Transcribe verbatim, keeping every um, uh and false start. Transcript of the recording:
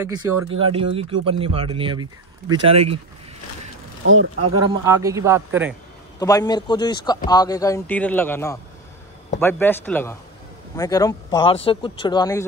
किसी और की गाड़ी होगी, क्यों पन्नी फाड़नी है अभी बेचारे की। और अगर हम आगे की बात करें तो भाई मेरे को जो इसका आगे का इंटीरियर लगा ना भाई बेस्ट लगा। मैं कह रहा हूँ बाहर से कुछ छुड़वाने की।